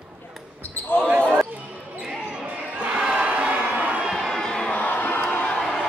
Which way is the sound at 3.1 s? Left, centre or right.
Right.